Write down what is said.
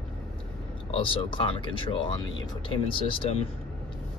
Also climate control on the infotainment system.